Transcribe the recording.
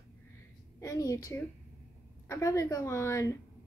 And YouTube. I'll probably go on.